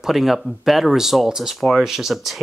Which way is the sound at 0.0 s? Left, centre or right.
Centre.